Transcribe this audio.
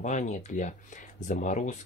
Для заморозки.